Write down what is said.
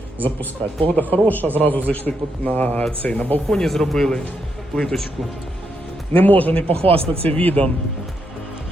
Запускати. Погода хороша, зразу зайшли на балконі, зробили плиточку. Не можу не похвастатися видом.